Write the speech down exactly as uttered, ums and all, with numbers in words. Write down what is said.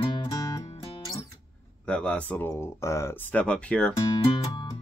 That last little uh, step up here.